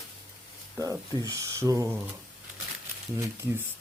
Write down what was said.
Та ти що? Які.